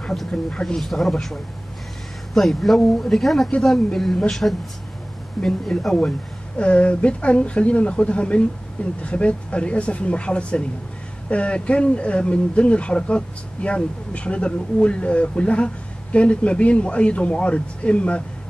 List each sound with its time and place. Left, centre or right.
0.0 s speech: centre
0.7 s speech: centre